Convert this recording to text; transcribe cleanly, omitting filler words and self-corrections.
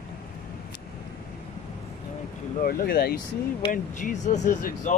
Thank you, Lord. Look at that. You see, when Jesus is exalted.